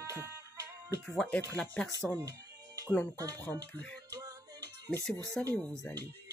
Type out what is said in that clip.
De pouvoir être la personne que l'on ne comprend plus. Mais si vous savez où vous allez,